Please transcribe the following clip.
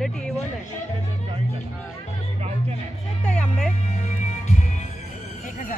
A1 आहे. ताई आंबे? 1000.